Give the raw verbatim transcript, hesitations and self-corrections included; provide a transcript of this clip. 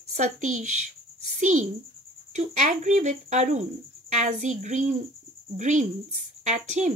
Satish seem to agree with Arun as he grin, grins at him.